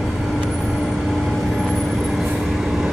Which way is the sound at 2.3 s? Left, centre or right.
Centre.